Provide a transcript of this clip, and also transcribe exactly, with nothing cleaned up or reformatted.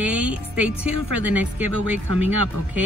Stay tuned for the next giveaway coming up, okay?